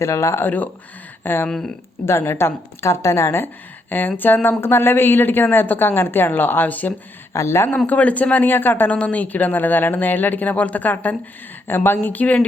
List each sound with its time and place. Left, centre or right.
0.0 s speech: left
0.3 s a woman's voice: left
1.5 s speech: centre
2.0 s a woman's voice: left
7.3 s a woman's voice: left
7.9 s speech: left
9.0 s a woman's voice: left